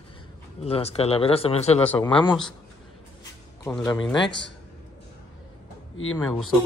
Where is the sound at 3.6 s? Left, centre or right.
Centre.